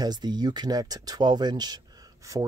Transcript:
Has the Uconnect 12-inch 4